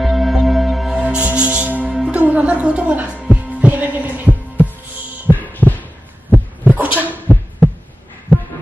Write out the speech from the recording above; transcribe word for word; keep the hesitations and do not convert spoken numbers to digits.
Shh, shh, no te muevas, Marco, no te muevas. Ven, ven, ven, ven. Escucha.